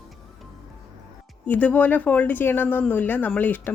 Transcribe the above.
ഇതുപോലെ ഫോൾഡ് ചെയ്യണമെന്നൊന്നുമില്ല, നമ്മൾ ഇഷ്ടം.